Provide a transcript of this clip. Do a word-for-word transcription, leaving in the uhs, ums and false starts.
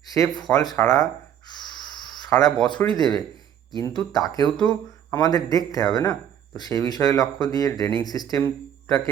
সে ফল সারা সারা বছরই দেবে, কিন্তু তাকেও তো আমাদের দেখতে হবে না? তো সে বিষয়ে লক্ষ্য দিয়ে ড্রেনিং সিস্টেমটাকে।